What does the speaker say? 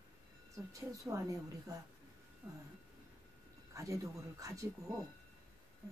그래서 최소한의 우리가 가재도구를 가지고.